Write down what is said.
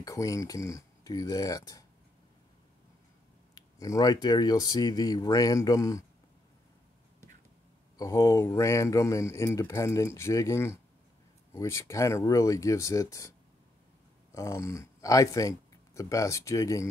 Queen can do that. And right there you'll see the random, the whole random and independent jigging, which kind of really gives it, I think, the best jigging.